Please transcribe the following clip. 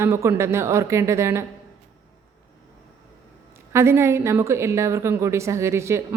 നമുക്കുണ്ടെന്ന് ഓർക്കേണ്ടതാണ്. അതിനായി നമുക്ക് എല്ലാവർക്കും കൂടി സഹകരിച്ച്.